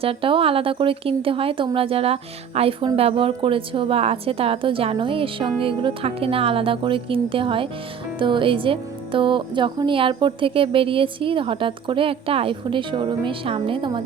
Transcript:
চার্জারটাও আলাদা করে কিনতে হয়। তোমরা যারা আইফোন ব্যবহার করেছো বা আছে তারা তো জানোই, এর সঙ্গে এগুলো থাকে না, আলাদা করে কিনতে হয়। তো এই যে, তো যখন এয়ারপোর্ট থেকে বেরিয়েছি হঠাৎ করে একটা আইফোনের শোরুমের সামনে তোমাদের।